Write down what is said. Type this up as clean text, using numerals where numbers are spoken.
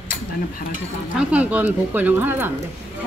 나는 바라지도 않아. 상품권, 복권 이런 거 하나도 안 돼.